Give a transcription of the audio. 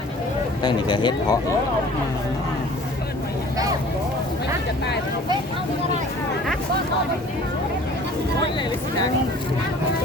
ทางนี้ก็เห็ดเผาะ